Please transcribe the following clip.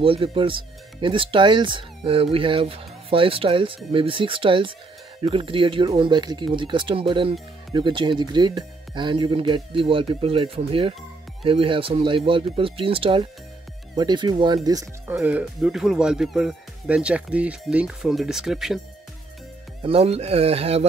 Wallpapers. In the styles, we have 5 styles, maybe 6 styles. You can create your own by clicking on the custom button. You can change the grid and you can get the wallpapers right from here. Here we have some live wallpapers pre-installed, but if you want this beautiful wallpaper, then check the link from the description. And now have